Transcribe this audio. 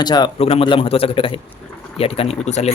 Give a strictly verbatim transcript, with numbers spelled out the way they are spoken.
प्रोग्राममधला महत्त्वाचा घटक आहे. या ठिकाणी उतू चाललेला.